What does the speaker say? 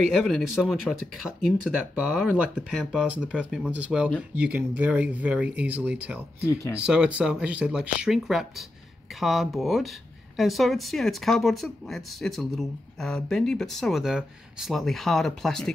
Evident if someone tried to cut into that bar, and like the PAMP bars and the Perth Mint ones as well, you can very, very easily tell. You can. So it's, as you said, like shrink wrapped cardboard. And so it's, yeah, it's cardboard. It's a little bendy, but so are the slightly harder plastic.